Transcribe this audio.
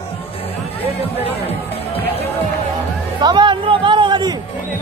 बाबा अंदर बाहर गाड़ी।